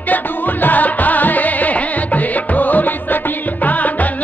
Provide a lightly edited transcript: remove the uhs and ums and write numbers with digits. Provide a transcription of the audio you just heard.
के दूल्हा आए हैं, देखो सखी आंगन।